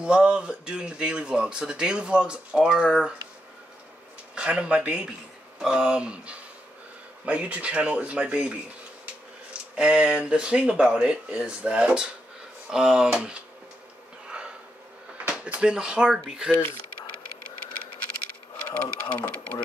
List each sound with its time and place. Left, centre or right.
0.0 s speech: centre
4.4 s speech: centre
9.8 s speech: centre
15.2 s speech: centre
18.7 s speech: left